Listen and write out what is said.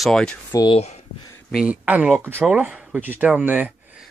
Side for me analog controller, which is down there.